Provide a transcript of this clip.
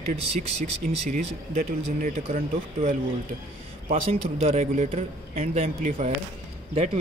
6 6 in series, that will generate a current of 12 volt passing through the regulator and the amplifier. That will